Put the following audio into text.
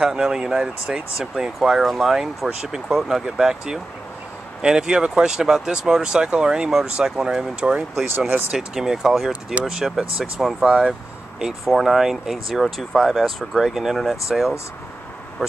Continental United States. Simply inquire online for a shipping quote and I'll get back to you. And if you have a question about this motorcycle or any motorcycle in our inventory, please don't hesitate to give me a call here at the dealership at 615-849-8025. Ask for Greg in Internet Sales. Or